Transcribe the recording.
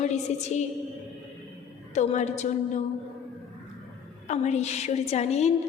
এসেছি তোমার জন্য। আমার ঈশ্বর জানেন।